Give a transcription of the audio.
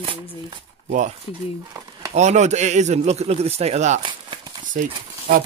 What? For you. Oh no, it isn't. Look at the state of that. See? Oh,